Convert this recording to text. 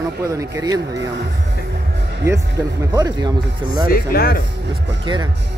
No puedo ni queriendo, digamos. Y es de los mejores, digamos, el celular. o sea, Sí, claro. No es cualquiera.